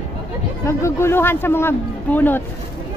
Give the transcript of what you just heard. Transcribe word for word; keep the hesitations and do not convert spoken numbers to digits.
Naguguluhan sa mga bunot.